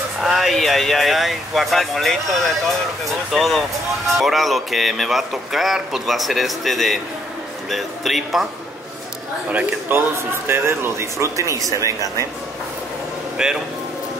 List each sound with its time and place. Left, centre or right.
0.2 s speech: centre
9.5 s speech: right
9.9 s speech: right
13.4 s speech: centre